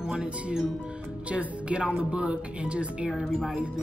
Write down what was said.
Wanted to just get on the book and just air everybody's.